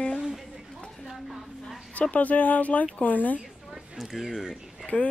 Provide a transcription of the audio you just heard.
What's up, Isaiah? How's life going, man? Good. Good.